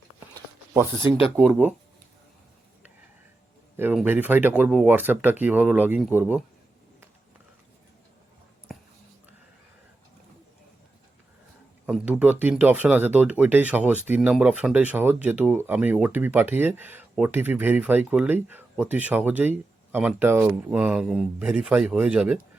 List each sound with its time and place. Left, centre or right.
0.3 s a sound: centre
1.4 s speech: centre
3.8 s speech: centre
8.7 s whispering: centre
11.9 s speech: centre